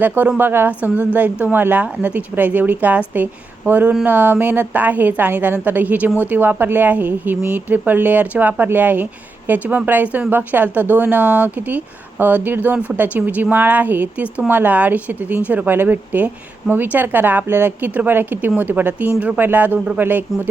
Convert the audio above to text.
एकदा करून बघा, समजून जाईल तुम्हाला नथीची प्राईज एवढी का असते. वरून मेहनत आहेच आणि त्यानंतर हे जे मोती वापरले आहे, ही मी ट्रिपल लेअरचे वापरले आहे. याची पण प्राईस तुम्ही बघशाल तर दोन किती 1.5-2 फुटाची जी माळ आहे तीच तुम्हाला 250 ते 300 रुपयाला भेटते. मग विचार करा, आपल्याला किती रुपयाला किती मोती पडतात. 3 रुपयाला, 2 रुपयाला एक मोती.